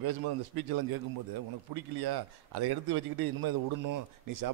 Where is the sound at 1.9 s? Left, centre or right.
Right.